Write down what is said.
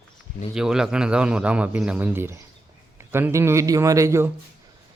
નીચે ઓલા કણે જવાનું રામાપીરના મંદિરે. કન્ટિન્યુ વિડીયોમાં રહેજો.